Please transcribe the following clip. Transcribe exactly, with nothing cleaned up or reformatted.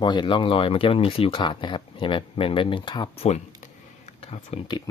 พอเห็นร่องรอยเมื่อกี้มันมีซีลขาดนะครับ เห็นไหมเหมือนเป็นคราบฝุ่น คราบฝุ่นติด